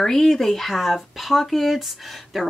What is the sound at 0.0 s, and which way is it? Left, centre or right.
Speech, centre.